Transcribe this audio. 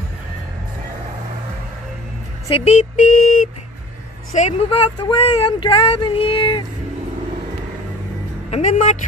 Say beep beep. Say move out the way, I'm driving here. I'm in my